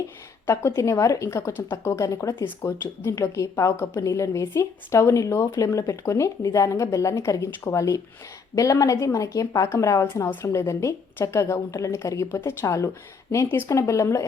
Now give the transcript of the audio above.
తక్కువ తినేవారు ఇంకా కొంచెం తక్కువగానే కూడా తీసుకోవచ్చు. దీంట్లోకి పావు కప్పు నీళ్ళను వేసి స్టవ్ని లో ఫ్లేమ్లో పెట్టుకొని నిదానంగా బెల్లాన్ని కరిగించుకోవాలి. బెల్లం అనేది మనకేం పాకం రావాల్సిన అవసరం లేదండి. చక్కగా ఉంటలన్నీ కరిగిపోతే చాలు. నేను తీసుకున్న బెల్లంలో